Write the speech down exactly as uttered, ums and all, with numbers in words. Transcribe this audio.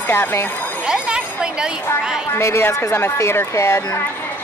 Got me. I didn't actually know you cried. Maybe that's because I'm a theater kid and.